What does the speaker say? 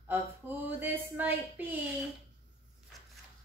Of who this might be.